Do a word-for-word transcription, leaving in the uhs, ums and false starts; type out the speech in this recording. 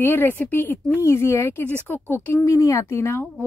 ये रेसिपी इतनी इजी है कि जिसको कुकिंग भी नहीं आती ना, वो।